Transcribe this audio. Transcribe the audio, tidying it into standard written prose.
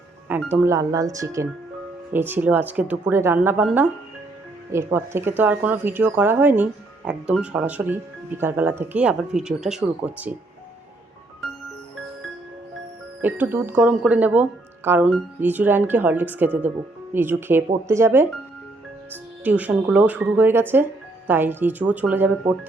একদম লাল লাল চিকেন। এই ছিল আজকে দুপুরে রান্না বান্না। এরপর থেকে তো আর কোনো ভিডিও করা হয়নি, একদম সরাসরি বিকালবেলা থেকেই আবার ভিডিওটা শুরু করছি। একটু দুধ গরম করে নেব, কারণ রিজু রায়নকে হরলিক্স খেতে দেবো। রিজু খেয়ে পড়তে যাবে, টিউশনগুলোও শুরু হয়ে গেছে, তাই রিজুও চলে যাবে পড়তে।